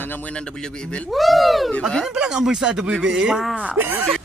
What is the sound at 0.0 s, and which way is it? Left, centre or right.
Speech, centre.